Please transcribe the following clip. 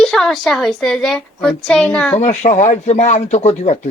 কি সমস্যা হয়েছে যে হচ্ছেই না? সমস্যা হয়েছে মা, আমি তো ক্ষতি পাচ্ছি।